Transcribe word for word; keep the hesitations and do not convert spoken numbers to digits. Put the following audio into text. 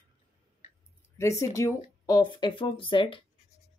Residue of f of z.